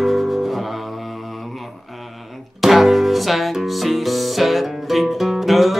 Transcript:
1, 4, 5, 6, 7, 8, 9.